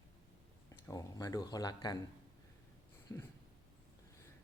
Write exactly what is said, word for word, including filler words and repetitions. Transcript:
โอ้มาดูเขารักกัน